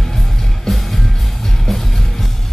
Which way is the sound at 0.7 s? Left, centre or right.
Centre.